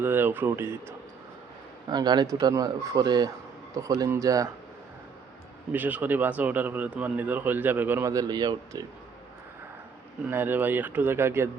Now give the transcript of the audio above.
যায় উপরে উঠি যেত। গাড়িত উঠার পরে তো খলিঞ্জা, বিশেষ করে বাসে ওঠার পরে তোমার নিজের খলিজা বেগর মাঝে লইয়া উঠতে হইব। না রে ভাই, একটু জায়গা গিয়ে।